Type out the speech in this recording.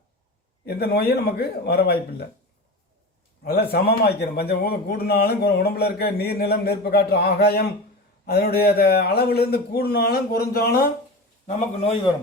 எந்த நோயும் நமக்கு வர வாய்ப்பில்லை. அதெல்லாம் சமமாக்கணும். பஞ்சபூதம் கூடுனாலும் உடம்புல இருக்க நீர், நிலம், நெருப்பு, காற்று, ஆகாயம் அதனுடைய அளவுலேருந்து கூடுனாலும் குறைஞ்சாலும் நமக்கு நோய் வரும்.